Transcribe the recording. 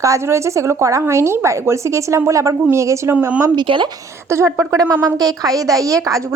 কাজ রয়েছে সেগুলো করা হয়নি। গলসি গিয়েছিলাম বলে আবার ঘুমিয়ে গেছিলাম মাম্মাম বিকেলে। তো ঝটপট করে মাম্মামকে খাইয়ে দাইয়ে কাজগুলো।